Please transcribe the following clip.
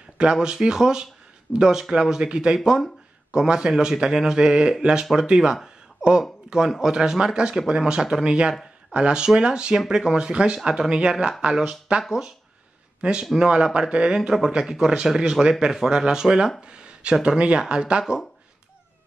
Clavos fijos, dos clavos de quita y pon, como hacen los italianos de la Sportiva o con otras marcas que podemos atornillar a la suela, siempre, como os fijáis, atornillarla a los tacos, ¿ves? No a la parte de dentro, porque aquí corres el riesgo de perforar la suela. Se atornilla al taco.